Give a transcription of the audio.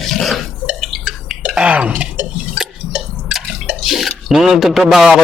Nung nagtatrabaho ako